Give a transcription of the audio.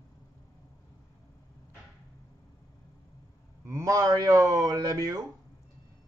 Mario Lemieux.